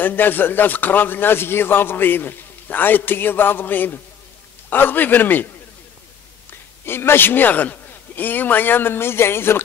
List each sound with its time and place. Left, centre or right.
0.0 s speech: left
6.9 s speech: left